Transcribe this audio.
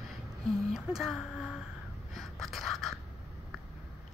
이용자 밖에 나가.